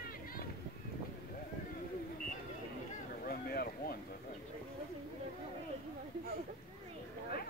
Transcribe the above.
You're gonna run me out of ones, I think.